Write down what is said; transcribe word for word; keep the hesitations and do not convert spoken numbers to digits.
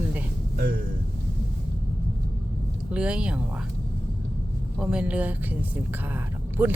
เด้ เออ เรืออหย่างวะบ่แม่นเรือขึ้นสินค้าดอกพุ่น。